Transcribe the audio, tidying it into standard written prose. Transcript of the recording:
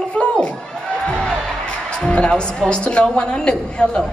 The floor. But I was supposed to know when I knew. Hello.